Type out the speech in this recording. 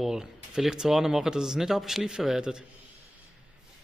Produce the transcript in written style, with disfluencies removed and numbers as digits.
Vielleicht so machen, dass es nicht abgeschliffen wird.